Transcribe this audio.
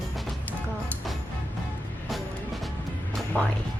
ก็ ม้วนก็ปล่อย